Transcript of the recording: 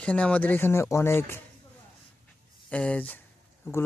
এখানে আমাদের এখানে অনেক গুলো।